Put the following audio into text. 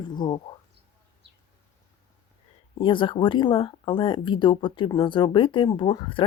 Влог. Я захворіла, але відео потрібно зробити, бо